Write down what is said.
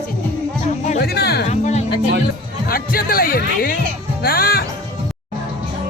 వదినా, అక్షంతలు అయ్యండి. రా.